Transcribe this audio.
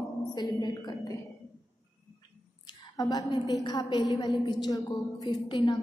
Celebrate करते हैं। अब आपने देखा पहली वाली पिक्चर को 15।